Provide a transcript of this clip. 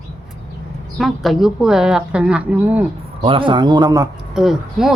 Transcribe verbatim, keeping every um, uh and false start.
มันก็อยู่ผู้ลักษณะงู อ๋อลักษณะงูน้ำเนาะ เอองู